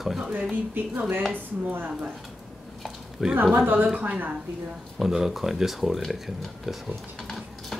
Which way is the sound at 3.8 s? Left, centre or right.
Right.